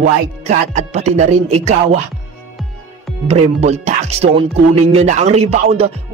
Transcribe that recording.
White Cat at pati na rin ikaw, Brimble Taxstone, kunin nyo na ang rebound.